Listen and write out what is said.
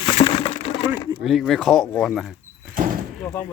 ไม่เคาะก่อนนะ